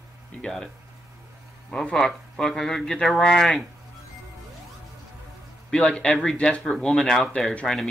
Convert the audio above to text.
You got it. Well, fuck. Fuck, I gotta get that ring. Be like every desperate woman out there trying to meet.